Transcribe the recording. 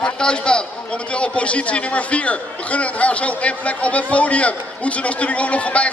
Thuisbaan. Momenteel op positie nummer 4. We gunnen het haar zo één plek op het podium. Moet ze nog natuurlijk ook nog voorbij.